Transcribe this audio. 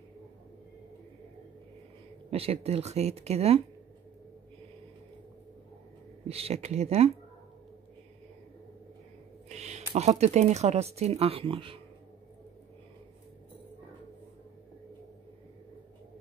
بشد الخيط كده بالشكل ده، أحط تاني خرزتين أحمر.